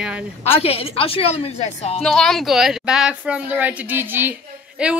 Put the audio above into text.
Okay, I'll show you all the movies I saw. No, I'm good. Back from the ride to DG. It